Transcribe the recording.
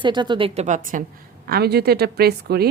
এটা তো দেখতে পাচ্ছেন। আমি যেহেতু এটা প্রেস করি।